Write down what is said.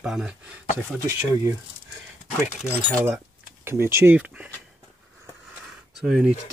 banner. So if I just show you quickly on how that can be achieved. So all you need to